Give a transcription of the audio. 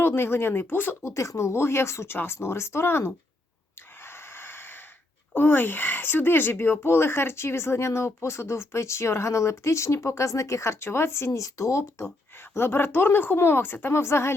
Природний глиняний посуд у технологіях сучасного ресторану. Ой, сюди ж і біополе харчів із глиняного посуду в печі, органолептичні показники, харчова цінність, тобто в лабораторних умовах ця тема взагалі.